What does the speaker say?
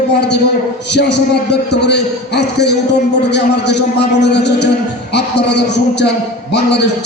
উপহার দিব। সে আশাবাদ ব্যক্ত করে আজকের এই উঠোন বৈঠকে আমার যেসব মা বোনেরা এসেছেন, আপনারা যারা শুনছেন, বাংলাদেশ।